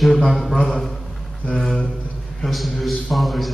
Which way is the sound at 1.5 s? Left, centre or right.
Centre.